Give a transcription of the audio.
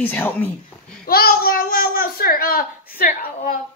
Please help me. Well, sir.